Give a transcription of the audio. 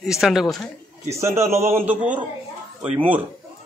স্থানটা কোথায়? স্থানটা নবকান্তপুর ওই মোড়।